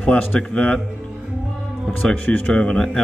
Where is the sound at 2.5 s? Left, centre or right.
Centre.